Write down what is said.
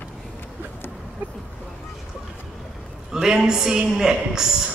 Lindsay Nix.